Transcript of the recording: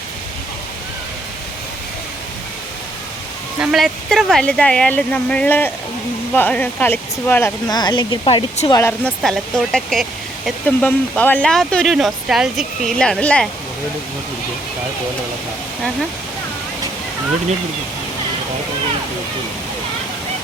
നമ്മൾ എത്ര വലുതായാലും നമ്മൾ കളിച്ച് വളർന്ന അല്ലെങ്കിൽ പഠിച്ചു വളർന്ന സ്ഥലത്തോട്ടൊക്കെ എത്തുമ്പം വല്ലാത്തൊരു നൊസ്റ്റാൾജിക് ഫീലാണ് അല്ലേ? മൊബൈൽ ഇങ്ങോട്ട് പിടിക്കും, താഴെ പോലെ വെള്ളത്താ. ആഹാ. ഇങ്ങോട്ട് ഇങ്ങോട്ട് പിടിക്കും, താഴെ പോയി.